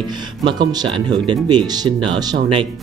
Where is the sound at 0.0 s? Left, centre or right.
Centre.